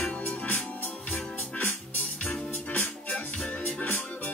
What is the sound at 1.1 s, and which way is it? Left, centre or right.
Music, left.